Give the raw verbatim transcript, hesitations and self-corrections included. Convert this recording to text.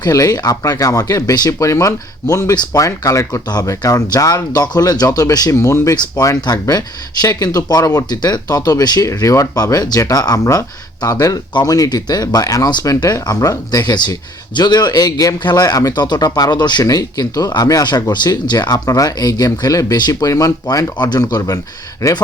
খেলেই আপনাকে আমাকে বেশি পরিমাণ মুনবিক্স পয়েন্ট কালেক্ট করতে হবে, কারণ যার দখলে যত বেশি মুনবিক্স পয়েন্ট থাকবে সে কিন্তু পরবর্তীতে তত বেশি রিওয়ার্ড পাবে, যেটা আমরা তাদের কমিউনিটিতে বা অ্যানাউন্সমেন্টে আমরা দেখেছি। যদিও এই গেম খেলায় আমি ততটা পারদর্শী নেই, কিন্তু আমি আশা করছি যে আপনারা এই গেম খেলে বেশি পরিমাণ পয়েন্ট অর্জন করবেন। রেফার।